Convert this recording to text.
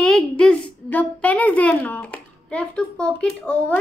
Take this, the pen is there now. We have to poke it over.